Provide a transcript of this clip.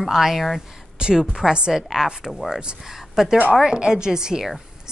Iron to press it afterwards. But there are edges here.